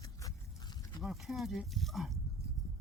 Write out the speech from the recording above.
이걸 캐야지.